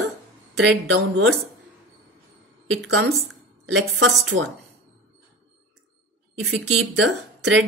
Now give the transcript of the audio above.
Thread downwards, it comes like first one. If you keep the thread